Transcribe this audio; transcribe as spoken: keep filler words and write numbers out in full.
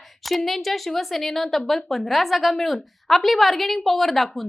शिंदेच्या शिवसेनेनं तब्बल पंधरा जागा मिळून आपली बार्गेनिंग पॉवर दाखवून.